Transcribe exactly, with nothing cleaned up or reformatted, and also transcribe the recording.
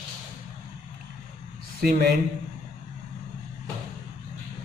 Cement.